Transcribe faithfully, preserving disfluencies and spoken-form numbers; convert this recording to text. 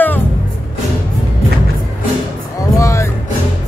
All right.